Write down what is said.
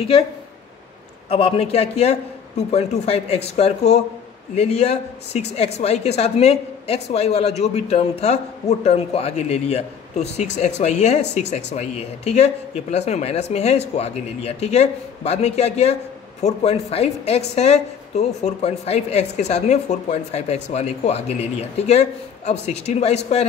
ठीक है। अब आपने क्या किया, 2.25 एक्स स्क्वायर को ले लिया 6xy के साथ में, xy वाला जो भी टर्म था वो टर्म को आगे ले लिया, तो 6xy ये है, 6xy ये है, ठीक है, ये प्लस में माइनस में है, इसको आगे ले लिया, ठीक है। बाद में क्या किया, 4.5x है तो 4.5x के साथ में 4.5x वाले को आगे ले लिया, ठीक है। अब 16y square.